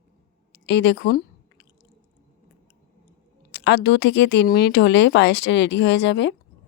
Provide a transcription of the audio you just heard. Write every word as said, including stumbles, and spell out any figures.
এই দেখুন, আর দু থেকে তিন মিনিট হলে পায়েসটা রেডি হয়ে যাবে।